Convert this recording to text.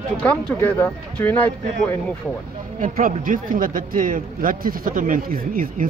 To come together, to unite people and move forward. And probably, do you think that that settlement is in